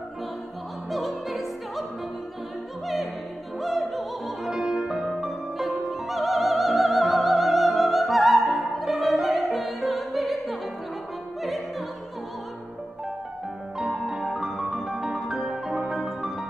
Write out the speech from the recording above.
Dal campo mi scampo, dal dolor. Cantiamo, gradite la vita, troppo quell'amor.